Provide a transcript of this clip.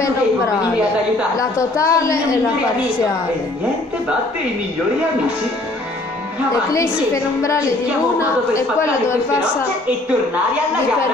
Penombrale, la totale e la parziale. E niente batte i migliori amici. L'eclissi penombrale di luna è quella dove passa e tornare alla gara.